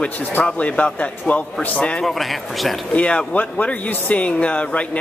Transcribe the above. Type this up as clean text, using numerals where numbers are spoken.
Which is probably about that 12%. 12.5%. Yeah, what are you seeing right now?